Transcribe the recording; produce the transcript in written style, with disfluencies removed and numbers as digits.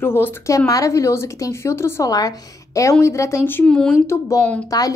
Pro rosto, que é maravilhoso, que tem filtro solar, é um hidratante muito bom, tá?